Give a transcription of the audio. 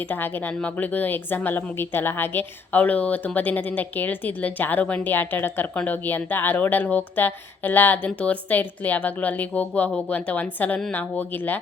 ಹಾಗೆ ನನ್ನ ಮಗಳಿಗೂ ಎಕ್ಸಾಮ್ ಎಲ್ಲ ಮುಗೀತಲ್ಲ, ಹಾಗೆ ಅವಳು ತುಂಬ ದಿನದಿಂದ ಕೇಳ್ತಿದ್ಲು ಜಾರು ಬಂಡಿ ಆಟ ಆಡೋಕೆ ಕರ್ಕೊಂಡೋಗಿ ಅಂತ. ಆ ರೋಡಲ್ಲಿ ಹೋಗ್ತಾ ಎಲ್ಲ ಅದನ್ನು ತೋರಿಸ್ತಾ ಇರ್ತ್ಲು ಯಾವಾಗಲೂ, ಅಲ್ಲಿಗೆ ಹೋಗುವ ಹೋಗುವ ಅಂತ. ಒಂದು ಸಲನೂ ನಾವು ಹೋಗಿಲ್ಲ.